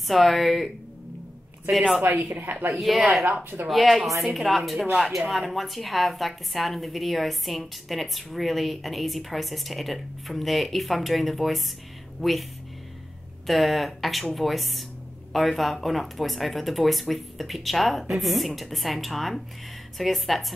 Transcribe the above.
So this way you can have, like, you can line it up to the right time. You sync it up to the right time, and once you have like the sound and the video synced, then it's really an easy process to edit from there. If I'm doing the voice with the actual voice over, or not the voice over, the voice with the picture that's synced at the same time. So I guess that's